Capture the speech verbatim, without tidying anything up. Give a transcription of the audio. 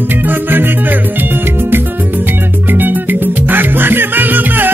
Ọmanikpere. Akwani malume.